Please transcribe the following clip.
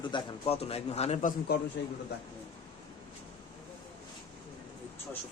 দেখেন কত না, একদম 100% কটন শাড়িগুলো দেখেন। 600।